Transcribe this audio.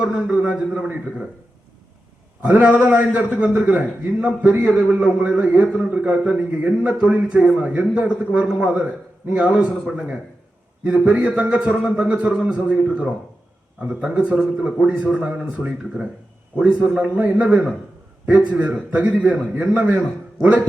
வரணுன்றது நான் சிந்தனை பண்ணிட்டு இருக்கிறேன். அதனாலதான் நான் இந்த இடத்துக்கு வந்திருக்கிறேன். இன்னும் பெரிய லெவலில் உங்களை எல்லாம் ஏற்றணுன்றக்காகத்தான் நீங்க என்ன தொழில் செய்யணும், எந்த இடத்துக்கு வரணுமோ அதை நீங்க ஆலோசனை பண்ணுங்க. இது பெரிய தங்க சுரங்கம், தங்க சுரங்கம்னு சொல்லிக்கிட்டு இருக்கிறோம். அந்த தங்க சுரங்கத்துல கோடீஸ்வரன் ஆகணும்னு சொல்லிட்டு இருக்கிறேன். கோடீஸ்வரன் ஆகணும்னா என்ன வேணும்? பேச்சு வேணும், தகுதி வேணும், எண்ணம் வேணும், உழைப்பு.